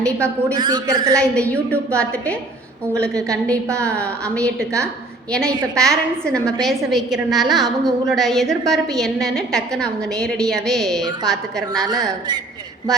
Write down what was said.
கண்டிப்பாக கூடிய சீக்கிரத்தில் இந்த யூடியூப் பார்த்துட்டு உங்களுக்கு கண்டிப்பாக அமையட்டுக்கா. ஏன்னா இப்போ பேரண்ட்ஸ் நம்ம பேச வைக்கிறனால அவங்க உங்களோட எதிர்பார்ப்பு என்னன்னு டக்குன்னு அவங்க நேரடியாகவே பார்த்துக்கறனால.